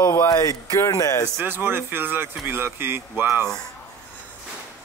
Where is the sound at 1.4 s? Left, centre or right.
Right.